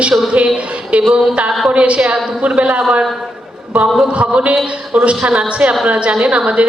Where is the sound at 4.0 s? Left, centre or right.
Right.